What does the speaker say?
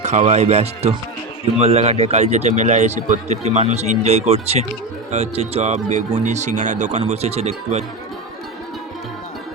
খাওয়ায় ব্যস্ত। মোল্লাঘাটে কালীঘাটে মেলায় এসে প্রত্যেকটি মানুষ এনজয় করছে। এটা হচ্ছে চপ, বেগুনি, সিঙ্গারা দোকান বসেছে দেখতে পাচ্ছি।